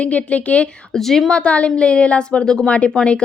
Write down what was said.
એટલે કે જીમમાં તાલીમ લઈ રહેલા સ્પર્ધકો માટે પણ એક.